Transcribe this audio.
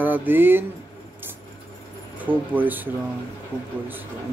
সারাদিন খুব পরিশ্রম, খুব পরিশ্রম।